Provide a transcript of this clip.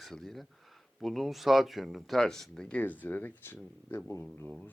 Bunu saat yönünün tersinde gezdirerek içinde bulunduğunuz.